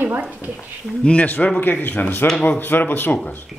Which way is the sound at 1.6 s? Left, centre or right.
Left.